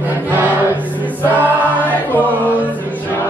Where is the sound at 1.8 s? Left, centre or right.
Left.